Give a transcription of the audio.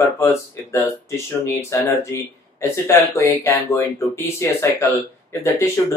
Purpose, if the tissue needs energy, acetyl-CoA can go into TCA cycle. If the tissue